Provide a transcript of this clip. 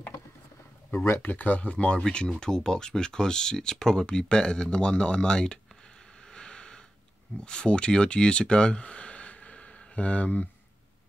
A replica of my original toolbox because it's probably better than the one that I made 40 odd years ago.